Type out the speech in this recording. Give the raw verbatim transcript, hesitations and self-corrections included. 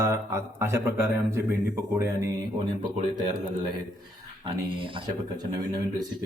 अशा प्रकारे आमचे भेंडी पकोडे आणि ओनियन पकोडे तयार झालेले आहेत आणि अशा प्रकारच्या नवीन नवीन रेसिपी.